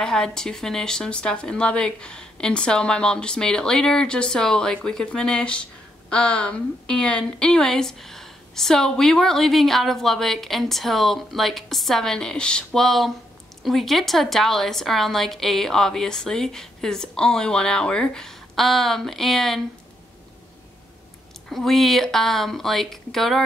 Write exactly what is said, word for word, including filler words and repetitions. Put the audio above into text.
I had to finish some stuff in Lubbock, and so my mom just made it later just so like we could finish. Um, and anyways, so we weren't leaving out of Lubbock until like seven-ish. Well, we get to Dallas around like eight, obviously, because only one hour. Um, and we um, like go to our